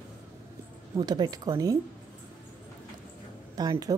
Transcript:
మూత పెట్టుకొని దాంట్లో.